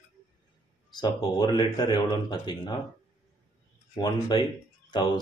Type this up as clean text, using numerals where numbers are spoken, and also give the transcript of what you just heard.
So அப்போ 1 litre எவ்வளோன்னு பார்த்தீங்கன்னா 1 by 1000.